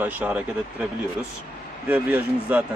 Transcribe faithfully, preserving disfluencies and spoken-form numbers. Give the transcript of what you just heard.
Aşağı hareket ettirebiliyoruz. Debriyajımız zaten.